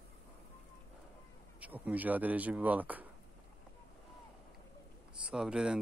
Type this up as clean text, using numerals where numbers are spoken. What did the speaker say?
Çok mücadeleci bir balık. Sabreden.